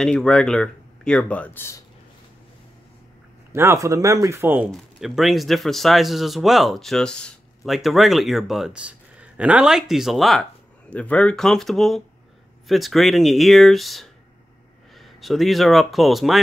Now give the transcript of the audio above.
Any regular earbuds. Now for the memory foam, it brings different sizes as well, just like the regular earbuds. And I like these a lot. They're very comfortable, fits great in your ears. So these are up close. My